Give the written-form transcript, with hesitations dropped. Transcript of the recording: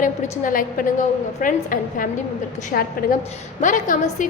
பிடிச்சிருந்தா லைக் பண்ணுங்கள், உங்கள் friends and family மெம்பருக்கு share பண்ணுங்கள். மறக்காமல்.